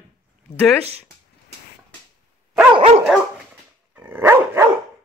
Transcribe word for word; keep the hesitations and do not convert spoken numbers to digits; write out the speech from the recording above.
Dus?